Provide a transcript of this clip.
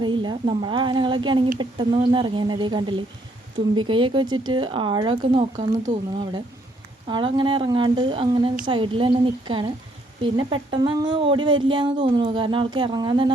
അറിയില്ല. നമ്മളെ ആനകളൊക്കെ ആണെങ്കിൽ പെട്ടെന്ന് വന്ന് ഇറങ്ങിയാൽ അതേ കണ്ടില്ലേ, തുമ്പിക്കൈയൊക്കെ വെച്ചിട്ട് ആഴമൊക്കെ നോക്കാമെന്ന് തോന്നുന്നു അവിടെ. ആളങ്ങനെ ഇറങ്ങാണ്ട് അങ്ങനെ സൈഡിൽ തന്നെ നിൽക്കുകയാണ്. പിന്നെ പെട്ടെന്ന് അങ്ങ് ഓടി വരില്ല എന്ന് തോന്നുന്നു, കാരണം ആൾക്ക് ഇറങ്ങാൻ തന്നെ.